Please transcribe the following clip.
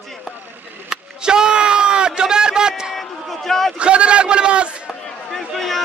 Shot Zubair Bhatt, खतरनाक बल्लेबाज।